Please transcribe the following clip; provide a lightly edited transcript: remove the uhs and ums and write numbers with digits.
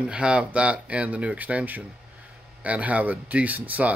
Have that and the new extension and have a decent size.